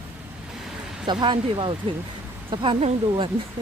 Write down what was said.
สะพานที่เว้าถึงสะพานทางด่วน